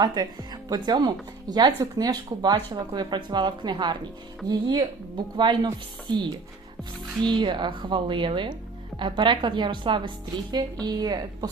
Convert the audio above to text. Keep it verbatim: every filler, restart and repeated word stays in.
По цьому я цю книжку бачила, коли працювала в книгарні. Її буквально всі, всі хвалили. Переклад Ярослави Стріхи, і по